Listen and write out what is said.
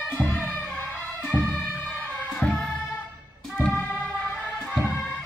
(no speech)